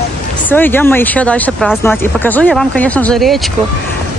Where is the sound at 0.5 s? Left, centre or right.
Centre.